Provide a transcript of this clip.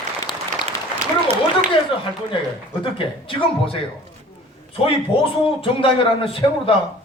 그리고 어떻게 해서 할 거냐, 어떻게? 지금 보세요. 소위 보수 정당이라는 새누리당.